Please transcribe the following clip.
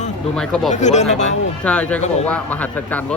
ดูไหมเขาบอก ก็คือเดิน ว่าไงไหม เบาๆ ใช่ใช่เขาบอกว่ามหัศจรรย์รถ